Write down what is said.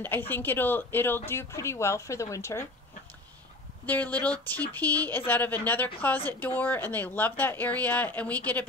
I think it'll do pretty well for the winter. Their little teepee is out of another closet door, and they love that area, and we get